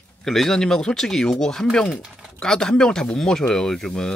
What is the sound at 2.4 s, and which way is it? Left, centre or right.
Speech, centre.